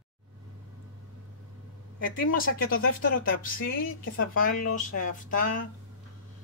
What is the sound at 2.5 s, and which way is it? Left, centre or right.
A woman's voice, left.